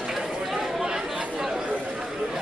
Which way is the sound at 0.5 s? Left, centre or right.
Centre.